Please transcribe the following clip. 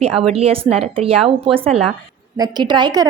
आवडली असणार, तर या उपवासाला नक्की ट्राय करा.